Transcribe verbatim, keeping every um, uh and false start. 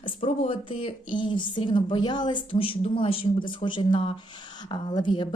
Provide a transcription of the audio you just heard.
Спробувати, і все рівно боялась, тому що думала, що він буде схожий на La Vie.